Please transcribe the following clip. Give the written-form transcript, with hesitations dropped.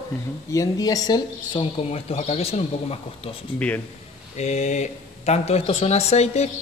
Y en diésel son como estos acá, que son un poco más costosos. Bien. Tanto estos son aceite.